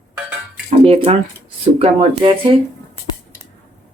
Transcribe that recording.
આ બે ત્રણ સૂકા મરચાં છે.